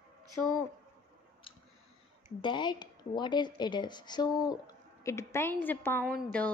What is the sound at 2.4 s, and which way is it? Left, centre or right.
Speech, centre.